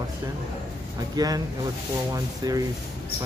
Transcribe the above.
Boston. Again, it was 4-1 series.